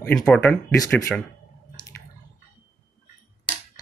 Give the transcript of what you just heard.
Important description.